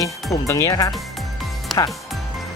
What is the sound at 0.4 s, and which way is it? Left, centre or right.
Speech, left.